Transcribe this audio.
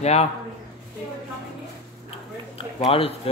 Yeah. Water's good.